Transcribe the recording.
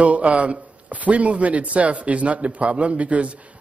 So free movement itself is not the problem because